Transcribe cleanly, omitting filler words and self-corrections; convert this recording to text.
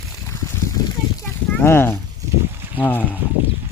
हा.